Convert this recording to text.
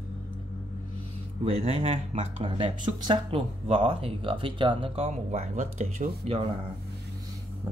Quý vị thấy ha, mặt là đẹp xuất sắc luôn. Vỏ thì ở phía trên nó có một vài vết chảy xước do là.